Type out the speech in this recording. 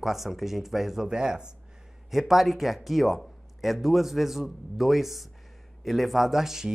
Equação que a gente vai resolver é essa. Repare que aqui, ó, é 2 vezes 2 elevado a x.